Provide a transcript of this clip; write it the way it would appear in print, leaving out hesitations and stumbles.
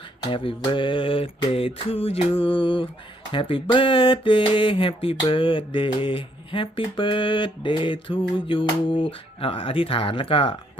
Happy birthday to you. Happy birthday, Happy birthday, Happy birthday to you. เอาอธิษฐานแล้วก็